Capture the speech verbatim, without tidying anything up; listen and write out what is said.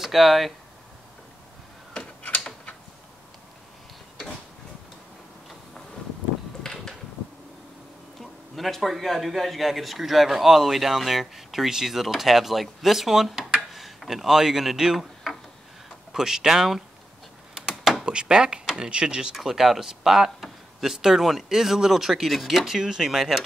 Guy. The next part you gotta do, guys, you gotta get a screwdriver all the way down there to reach these little tabs like this one. And all you're gonna do, push down, push back, and it should just click out a spot. This third one is a little tricky to get to, so you might have to